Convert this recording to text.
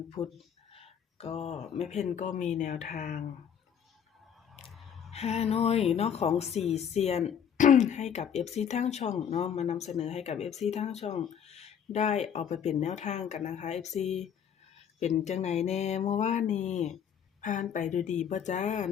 พุธ ก็แม่เพ็ญก็มีแนวทาง ฮานอยเนาะของสี่เซียน ให้กับ FC ทางช่องเนาะมานำเสนอให้กับ FC ทางช่อง ได้เอาไปเป็นแนวทางกันนะคะ FC เป็นจังไหนแน่เมื่อวานนี้ผ่านไปด้วยดีบ่จ้า